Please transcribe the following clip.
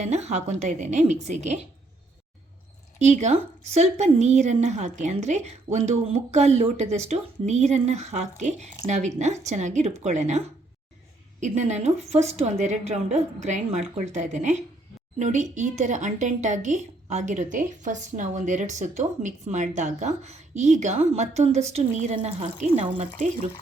ಹಾಕೊತಾ ಇದ್ದೇನೆ ಮಿಕ್ಸಿಗೆ. ಈಗ ಸ್ವಲ್ಪ ನೀರನ್ನು ಹಾಕಿ, ಅಂದರೆ ಒಂದು ಮುಕ್ಕಾಲು ಲೋಟದಷ್ಟು ನೀರನ್ನು ಹಾಕಿ ನಾವಿದನ್ನ ಚೆನ್ನಾಗಿ ರುಬ್ಕೊಳ್ಳೋಣ. ಇದನ್ನ ನಾನು ಫಸ್ಟ್ ಒಂದೆರಡು ರೌಂಡ್ ಗ್ರೈಂಡ್ ಮಾಡ್ಕೊಳ್ತಾ ಇದ್ದೇನೆ. ನೋಡಿ, ಈ ಥರ ಅಂಟಂಟಾಗಿ ಆಗಿರುತ್ತೆ ಫಸ್ಟ್ ನಾವು ಒಂದೆರಡು ಸುತ್ತು ಮಿಕ್ಸ್ ಮಾಡಿದಾಗ. ಈಗ ಮತ್ತೊಂದಷ್ಟು ನೀರನ್ನು ಹಾಕಿ ನಾವು ಮತ್ತೆ.